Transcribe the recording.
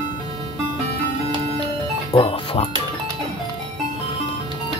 Oh, fuck.